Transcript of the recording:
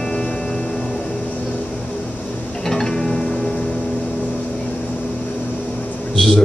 This is a